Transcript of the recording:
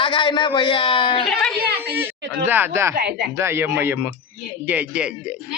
आहे ना भैया. जा जा जा, ये मग, ये मग, ये ये ये.